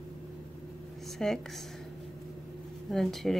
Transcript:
6, and then 2